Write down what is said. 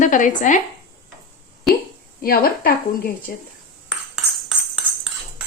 करायचं आहे, यावर टाकून घ्यायचे.